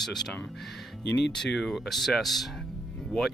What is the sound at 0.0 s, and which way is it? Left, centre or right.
Speech, centre.